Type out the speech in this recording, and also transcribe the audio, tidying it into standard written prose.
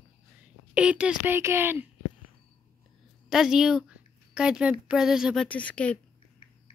Eat this bacon! That's you. Guys, my brother's about to escape.